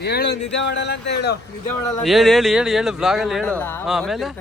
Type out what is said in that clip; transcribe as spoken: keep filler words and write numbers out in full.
ಹೇಳು, ನಿದ್ದೆ ಮಾಡಲ್ಲ ಅಂತ ಹೇಳು, ನಿದ್ದೆ ಮಾಡಲ್ಲ. ಹೇಳಿ ಹೇಳಿ ಹೇಳಿ ಹೇಳು, ವ್ಲಾಗಲ್ಲಿ ಹೇಳು. ಹಾ, ಆಮೇಲೆ.